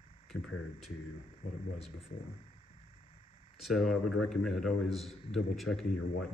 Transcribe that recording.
compared to what it was before. So I would recommend always double checking your white